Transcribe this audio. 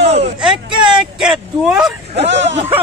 Eke eke dua.